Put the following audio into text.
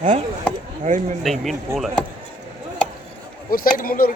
இன்னைக்கு மீன் போகல. ஒரு சைடு முள்ளு.